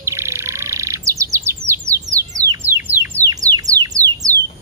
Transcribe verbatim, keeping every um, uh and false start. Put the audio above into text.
(no speech)